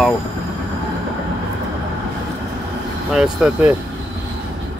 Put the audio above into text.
No niestety.